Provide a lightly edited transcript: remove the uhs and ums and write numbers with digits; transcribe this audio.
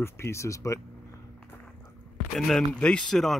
Roof pieces, and then they sit on.